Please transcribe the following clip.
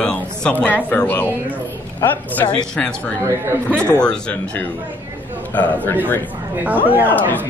Well, somewhat farewell. Oh, sorry. As he's transferring from stores into 33. Oh, yeah.